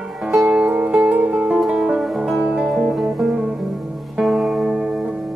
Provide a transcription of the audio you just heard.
(no speech)